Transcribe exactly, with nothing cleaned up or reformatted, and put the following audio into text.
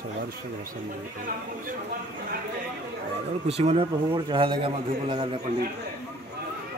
खुशी मन प्रभु को चढ़ा लगा धूप लगा पंडित।